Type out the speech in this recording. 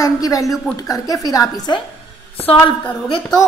N की value put करके फिर आप इसे सॉल्व करोगे तो।